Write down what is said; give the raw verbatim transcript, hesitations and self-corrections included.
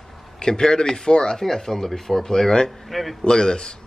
Compared to before, I think I filmed the before play, right? Maybe. Look at this.